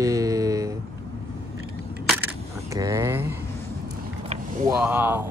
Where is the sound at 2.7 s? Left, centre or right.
Centre.